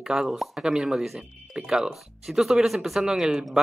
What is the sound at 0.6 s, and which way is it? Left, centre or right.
Speech, centre.